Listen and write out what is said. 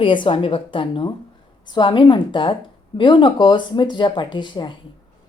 प्रिय स्वामी भक्तांनो, स्वामी म्हणतात, भिवू नकोस, मी तुझ्या पाठीशी आहे.